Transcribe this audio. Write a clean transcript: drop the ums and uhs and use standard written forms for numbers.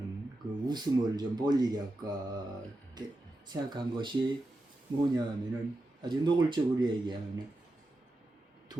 그 웃음을 좀 벌리게 할까 생각한 것이 뭐냐 하면은 아주 노골적으로 얘기하면.